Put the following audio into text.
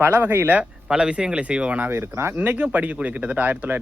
பல வகையில் பல விஷயங்களை செய்பவனாக இருக்கிறான். இன்றைக்கும் படிக்கக்கூடிய கிட்டத்தட்ட